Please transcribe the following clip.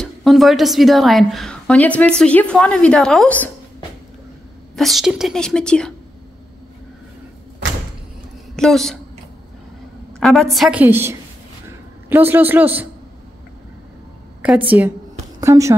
Und wolltest wieder rein. Und jetzt willst du hier vorne wieder raus? Was stimmt denn nicht mit dir? Los. Aber zackig. Los, los, los. Katzi, komm schon.